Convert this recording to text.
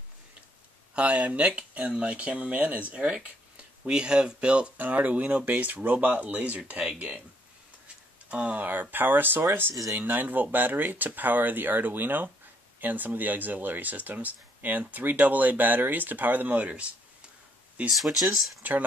Hi, I'm Nick, and my cameraman is Eric. We have built an Arduino-based robot laser tag game. Our power source is a 9-volt battery to power the Arduino and some of the auxiliary systems, and 3 AA batteries to power the motors. These switches turn